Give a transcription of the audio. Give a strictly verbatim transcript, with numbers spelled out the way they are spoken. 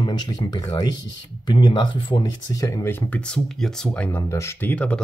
Zwischenmenschlichen Bereich. Ich bin mir nach wie vor nicht sicher, in welchem Bezug ihr zueinander steht, aber